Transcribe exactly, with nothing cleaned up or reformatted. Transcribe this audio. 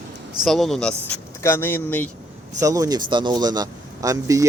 Салон у нас тканинний, в салоні встановлена амбієнтна.